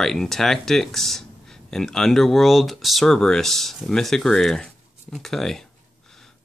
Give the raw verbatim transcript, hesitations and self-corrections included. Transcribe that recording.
Triton Tactics, and Underworld Cerberus, Mythic Rare. Okay.